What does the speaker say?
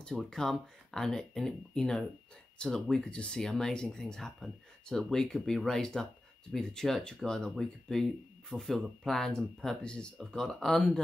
Would come and you know, so that we could just see amazing things happen, so that we could be raised up to be the church of God, that we could be fulfill the plans and purposes of God.